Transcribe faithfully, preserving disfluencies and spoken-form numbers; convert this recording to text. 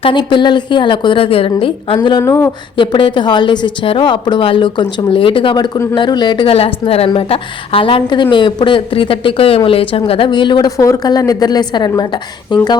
కానీ పిల్లలకి అలా కుదరదు కదండి. అందులోనూ ఎప్పుడైతే హాలిడేస్ ఇచ్చారో అప్పుడు వాళ్ళు కొంచెం లేటుగా పడుకుంటున్నారు, లేటుగా లేస్తున్నారు అనమాట. అలాంటిది మేము ఎప్పుడే త్రీ థర్టీకో ఏమో లేచాం కదా, వీళ్ళు కూడా ఫోర్ కల్లా నిద్రలేసారనమాట. ఇంకా.